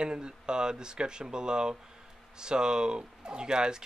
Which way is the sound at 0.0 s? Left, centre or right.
Right.